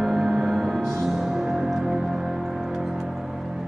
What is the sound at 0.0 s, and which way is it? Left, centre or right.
Music, centre.